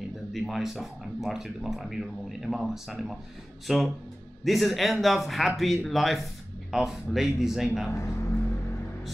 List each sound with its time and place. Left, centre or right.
0.3 s speech: centre
7.9 s music: left